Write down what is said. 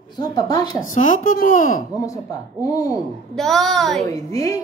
Sopa, baixa. Sopa, amor. Vamos sopar. 1, 2, 2 e...